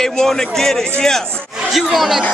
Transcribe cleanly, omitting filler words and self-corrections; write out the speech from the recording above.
They wanna get it, yeah. You wanna.